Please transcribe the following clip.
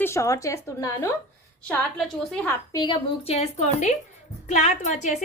Short చేస్తున్నాను. షార్ట్లో చూసి హ్యాపీగా బుక్ చేసుకోండి. క్లాత్ వచ్చేసి.